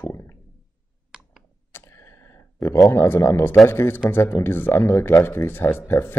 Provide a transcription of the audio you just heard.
Tun. Wir brauchen also ein anderes Gleichgewichtskonzept und dieses andere Gleichgewicht heißt perfektes.